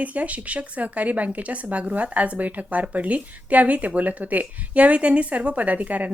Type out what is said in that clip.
इथल्या शिक्षक सहकारी बँकेच्या सभागृहात आज बैठक पार पडली, त्यावेळी ते बोलत होते. यावेळी त्यांनी सर्व पदाधिकाऱ्यांना.